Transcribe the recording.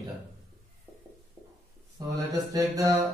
So let us take the